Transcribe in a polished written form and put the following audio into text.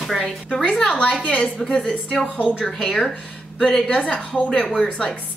Spray. The reason I like it is because it still holds your hair, but it doesn't hold it where it's like